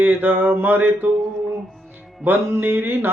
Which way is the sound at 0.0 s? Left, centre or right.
Right.